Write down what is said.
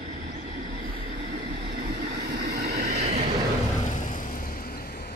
(no speech)